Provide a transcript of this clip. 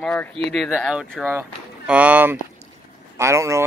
Mark, you do the outro. I don't know.